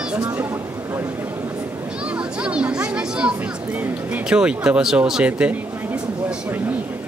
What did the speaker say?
今日行った場所を教えて。